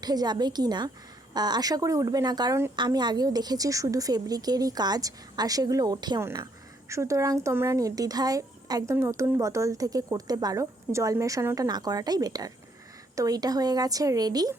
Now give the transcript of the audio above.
উঠে যাবে কি না। আশা করি উঠবে না, কারণ আমি আগেও দেখেছি শুধু ফেব্রিকেরই কাজ আর সেগুলো ওঠেও না। সুতরাং তোমরা নির্দ্বিধায় একদম নতুন বোতল থেকে করতে পারো, জল মেশানোটা না করাটাই বেটার। তো এইটা হয়ে গেছে রেডি।